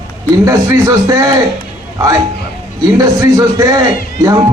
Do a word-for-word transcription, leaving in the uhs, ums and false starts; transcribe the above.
Industries వస్తే industries వస్తే.